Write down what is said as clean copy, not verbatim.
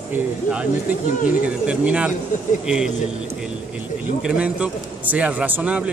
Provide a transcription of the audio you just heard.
AMT quien tiene que determinar el incremento sea razonable.